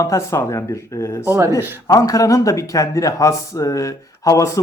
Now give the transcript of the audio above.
Avantaj sağlayan bir Olabilir. Ankara'nın da bir kendine has havası.